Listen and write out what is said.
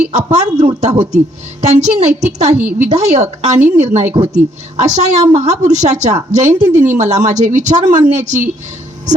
अपार दृढता होती. त्यांची नैतिकता ही विधायक आणि निर्णायक होती. अशा या महापुरुषाच्या जयंतीदिनी मला माझे विचार मांडण्याची.